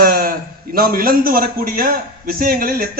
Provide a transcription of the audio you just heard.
நாம் இழந்து வரக்கூடிய விஷயங்களில்.